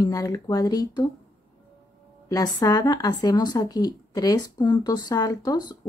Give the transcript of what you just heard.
Terminar el cuadrito. Lazada, hacemos aquí 3 puntos altos,